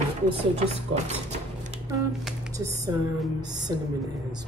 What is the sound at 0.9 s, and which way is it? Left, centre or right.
Speech, centre.